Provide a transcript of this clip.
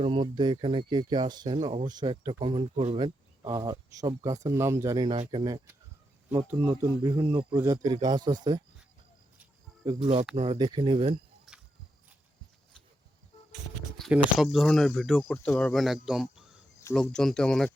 মধ্যে এখানে কে কে আসছেন অবশ্যই একটা কমেন্ট করবেন। আর সব গাছের নাম জানি না, এখানে নতুন নতুন বিভিন্ন প্রজাতির গাছ আছে, এগুলো আপনারা দেখে নেবেন। এখানে সব ধরনের ভিডিও করতে পারবেন, একদম লোকজন তেমন।